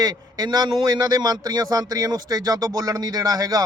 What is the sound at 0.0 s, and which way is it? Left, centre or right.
Speech, right.